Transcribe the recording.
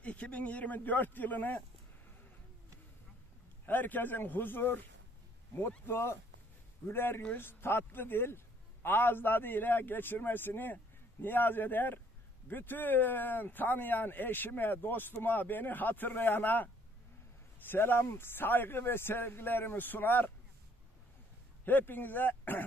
2024 yılını herkesin huzur, mutlu, güler yüz, tatlı dil, ağız tadı ile geçirmesini niyaz eder. Bütün tanıyan eşime, dostuma, beni hatırlayana selam, saygı ve sevgilerimi sunar. Hepinize.